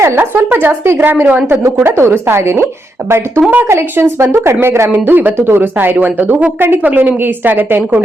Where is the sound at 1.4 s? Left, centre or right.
Right.